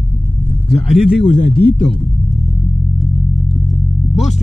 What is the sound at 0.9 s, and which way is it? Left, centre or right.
Speech, centre.